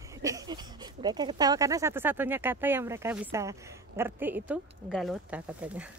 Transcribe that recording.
Mereka ketawa karena satu-satunya kata yang mereka bisa ngerti itu galota katanya.